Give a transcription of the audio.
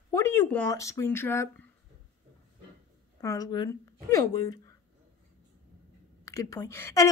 What do you want, Springtrap? That was weird. You're weird. Good point.